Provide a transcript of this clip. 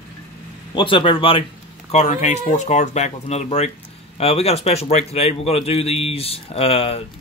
What's up, everybody? Carter and Kane Sports Cards back with another break. We got a special break today. We're going to do these.